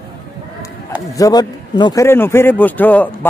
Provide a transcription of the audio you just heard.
जोबोद नुफेरै नुफेरै बुस्थु।